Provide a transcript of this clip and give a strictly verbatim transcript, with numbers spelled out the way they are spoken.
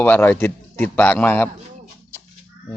อร่อยติดติดปากมากครับ